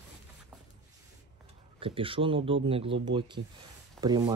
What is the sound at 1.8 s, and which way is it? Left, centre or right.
Speech, centre.